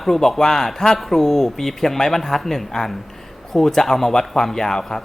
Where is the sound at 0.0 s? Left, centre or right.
Centre.